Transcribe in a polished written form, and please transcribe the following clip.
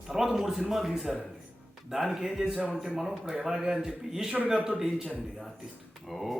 తర్వాత 3 సినిమాలు తీశారండి. దానికి ఏం చేసామంటే మనం ఇప్పుడు ఎలాగా అని చెప్పి ఈశ్వర్ గారితో వేయించండి ఆర్టిస్ట్. ఓ.